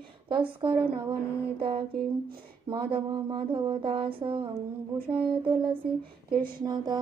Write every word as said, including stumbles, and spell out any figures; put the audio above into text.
তস্কর নবনীতাকি Madhav Madhav Das গুসায় Tulsi Krishna.